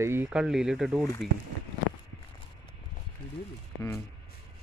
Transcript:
ഈ കള്ളിയിലിട്ടിട്ട് ഓടിപ്പിക്കും.